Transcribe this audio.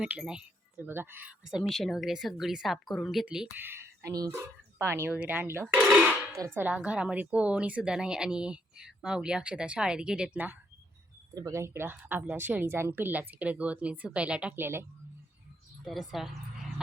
भेटलं नाही. तर बघा, असं मिशन वगैरे सगळी साफ करून घेतली आणि पाणी वगैरे आणलं. तर चला, घरामध्ये कोणीसुद्धा नाही आणि माऊली अक्षता शाळेत गेलेत ना. तर बघा, इकडं आपल्या शेळीचं आणि पिल्लाचं इकडं गवत मी सुकायला टाकलेलं आहे. तर असं.